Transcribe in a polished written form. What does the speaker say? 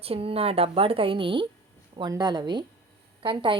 చిన్న డబ్బాడికి అయినాయి వండాలి అవి, కానీ టైం.